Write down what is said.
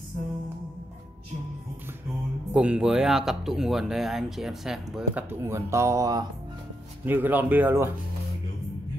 Cùng với cặp tụ nguồn đây anh chị em xem, với cặp tụ nguồn to như cái lon bia luôn.